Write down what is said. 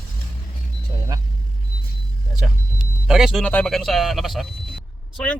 So ayan na. Ayan siya. Tara guys, doon na tayo mag-ano sa labas ha. So ayan.